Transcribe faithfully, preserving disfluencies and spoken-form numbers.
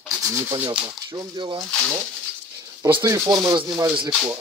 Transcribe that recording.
Непонятно, в чем дело, но простые формы разнимались легко.